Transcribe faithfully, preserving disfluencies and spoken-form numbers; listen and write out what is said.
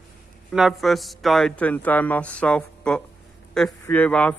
Never stayed in there myself, but if you have.